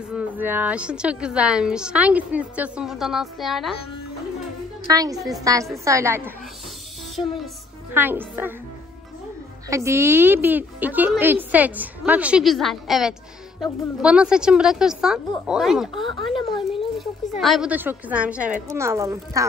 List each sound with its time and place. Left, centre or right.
0.1 s a woman's voice: centre
4.9 s speech: centre
7.9 s speech: centre
9.7 s a woman's voice: centre
15.9 s speech: centre
17.4 s a woman's voice: centre